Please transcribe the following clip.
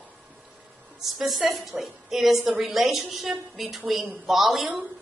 Specifically, it is the relationship between volume